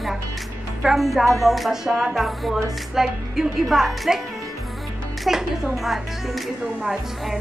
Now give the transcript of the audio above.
Na from Davao pa siya. Tapos, like, yung iba, like, thank you so much. Thank you so much. And